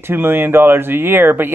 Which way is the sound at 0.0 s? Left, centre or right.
Right.